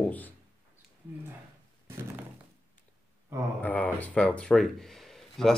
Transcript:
Yeah. Oh, he's failed 3. So